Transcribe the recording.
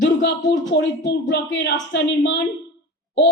দুর্গাপুর ফরিদপুর ব্লকে রাস্তা নির্মাণ ও।